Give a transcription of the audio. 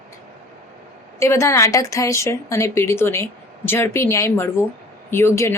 તે બધા નાટક થાય છે અને પીડિતોને ઝડપી ન્યાય મળવો યોગ્ય ન.